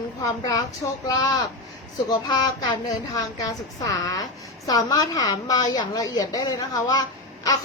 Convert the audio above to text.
ความรักโชคลาภสุขภาพการเดินทางการศึกษา สามารถถามมาอย่างละเอียดได้เลยนะคะว่า